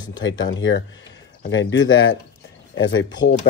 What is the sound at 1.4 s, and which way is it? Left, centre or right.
Speech, left.